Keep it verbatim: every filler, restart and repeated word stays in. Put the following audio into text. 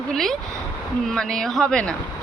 মানে হবে না।